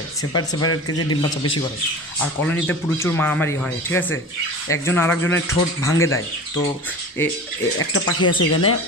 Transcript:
Separate separate কেজে ডিম বাচ্চা বেশি করে। আর কলোনিতে প্রচুর মারামারি হয়, ঠিক আছে, একজন আরেকজনের ঠোঁট ভাঙে দেয়। তো একটা পাখি আছে এখানে।